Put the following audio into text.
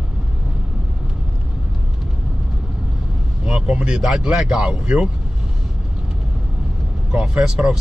Uma comunidade legal, viu? Confesso para